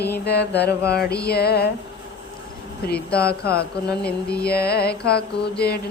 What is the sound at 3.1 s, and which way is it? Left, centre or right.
Mantra, left.